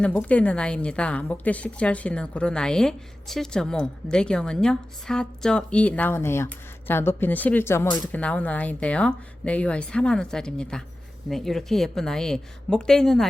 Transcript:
목대 있는 아이입니다. 목대 식재할 수 있는 그런 아이 7.5, 내경은요 4.2 나오네요. 자, 높이는 11.5 이렇게 나오는 아이인데요. 네, 이 아이 4만원짜리입니다. 네, 이렇게 예쁜 아이, 목대 있는 아이.